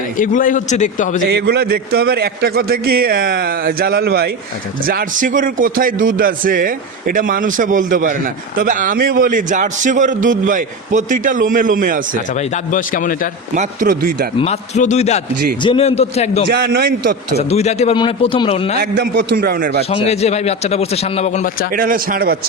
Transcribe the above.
এগুলাই হচ্ছে দেখতে হবে যে। এগুলো দেখতে হবে। আর একটা কথা কি জালাল ভাই, জার্সি গরুর কোথায় দুধ আছে এটা মানুষে বলতে পারে না, তবে আমি বলি জার্সি গরুর দুধ ভাই প্রতিটা লোমে লোমে আছে। আচ্ছা ভাই, দাঁত বয়স কেমন এটার? মাত্র 2 দাঁত। মাত্র 2 দাঁত? জি। জেনুইন তথ্য একদম। যা নয়ন তথ্য। আচ্ছা, 2 দাঁত এবার মনে হয় প্রথম রাউন্ড না? একদম প্রথম রাউন্ডের বাচ্চা। সঙ্গে যে ভাই বাচ্চাটা বসছে সান্না বকন বাচ্চা? এটা হলো ষাঁড় বাচ্চা।